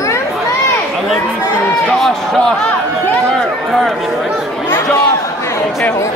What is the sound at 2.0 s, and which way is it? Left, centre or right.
Speech, centre.